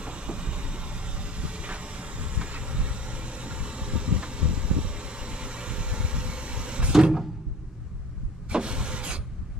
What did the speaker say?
(no speech)